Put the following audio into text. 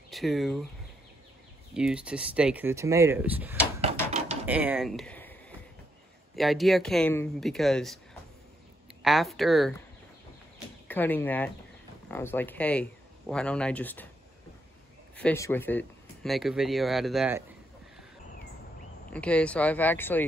To use to stake the tomatoes. And the idea came because after cutting that, I was like, hey, why don't I just fish with it, make a video out of that. Okay, so I've actually